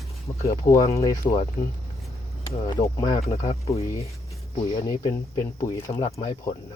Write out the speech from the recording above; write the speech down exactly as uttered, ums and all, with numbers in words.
มะเขือพวงในสวน ดกมากนะครับ ปุ๋ยปุ๋ยอันนี้เป็นเป็นปุ๋ยสำหรับไม้ผลนะ